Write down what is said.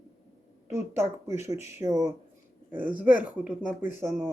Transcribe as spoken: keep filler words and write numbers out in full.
Тут так пишуть, що е, зверху тут написано.